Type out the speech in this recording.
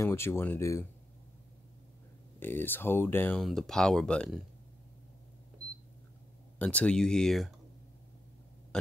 And what you want to do is hold down the power button until you hear.